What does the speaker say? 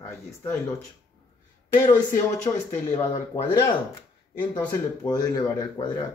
Ahí está el 8. Pero ese 8 está elevado al cuadrado. Entonces le puedo elevar al cuadrado.